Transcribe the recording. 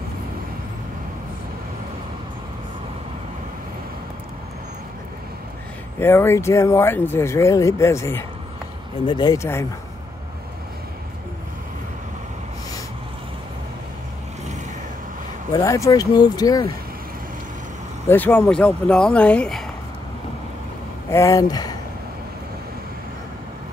Every Tim Hortons is really busy in the daytime. When I first moved here, this one was open all night, and